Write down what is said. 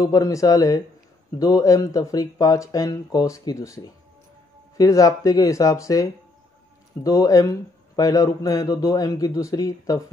ऊपर मिसाल है 2m तफरीक 5n कौस की दूसरी। फिर ज़ाब्ते के हिसाब से 2m पहला रुकन है तो 2m की दूसरी।